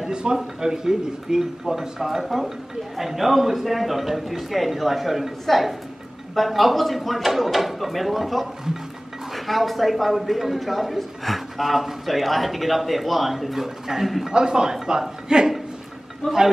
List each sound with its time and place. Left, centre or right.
0.0 s a man's voice: centre
14.3 s a man's voice: centre